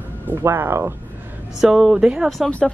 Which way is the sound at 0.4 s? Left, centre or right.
Right.